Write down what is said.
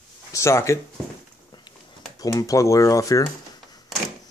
Socket. Pull my plug wire off here.